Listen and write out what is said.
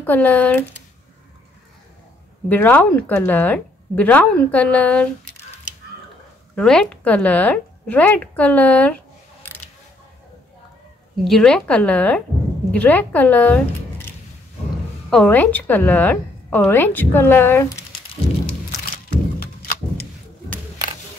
Color, brown color, brown color, red color, red color, grey color, grey color, orange color, orange color.